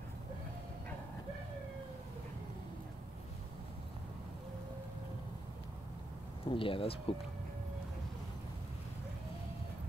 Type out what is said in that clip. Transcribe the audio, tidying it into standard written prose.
Yeah, that's poop.